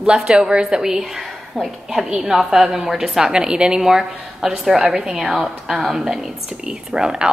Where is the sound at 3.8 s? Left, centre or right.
Centre.